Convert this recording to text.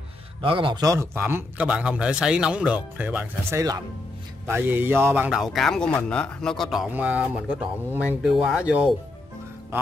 Đó, có một số thực phẩm các bạn không thể sấy nóng được thì các bạn sẽ sấy lạnh. Tại vì do ban đầu cám của mình á, nó có trộn, mình có trộn men tiêu hóa vô.